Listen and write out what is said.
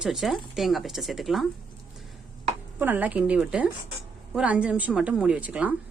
வச்ச தேங்காய் பேஸ்ட்டை சேர்த்துக்கலாம். இப்போ நல்லா கிண்டி விட்டு ஒரு 5 நிமிஷம் மட்டும் மூடி வச்சுக்கலாம்.